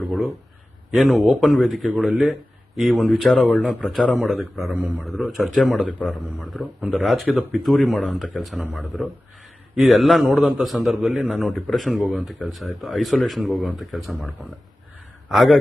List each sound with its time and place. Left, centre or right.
0.9 s speech: centre
4.7 s a man's voice: centre
5.0 s speech: centre
9.7 s speech: centre
15.3 s speech: centre